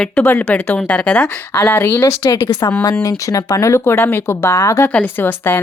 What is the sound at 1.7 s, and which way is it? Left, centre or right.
Speech, left.